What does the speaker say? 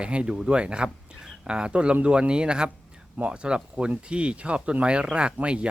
ให้ดูด้วยนะครับ ต้นลำดวนนี้นะครับ เหมาะสำหรับคนที่ชอบต้นไม้รากไม่ใหญ่